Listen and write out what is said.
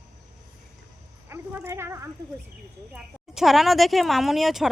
আমি তোমার ভাইকে আরো আনতে কইছি কিন্তু। ছড়ানো দেখে মামুনিও ছড়া।